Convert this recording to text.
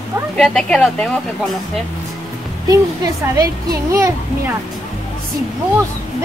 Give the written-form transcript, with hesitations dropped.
Fíjate que lo tengo que conocer. Tengo que saber quién es. Mira, si vos